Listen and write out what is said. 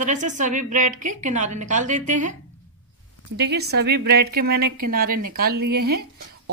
तरह से सभी ब्रेड के किनारे निकाल देते हैं। देखिए सभी ब्रेड के मैंने किनारे निकाल लिए हैं।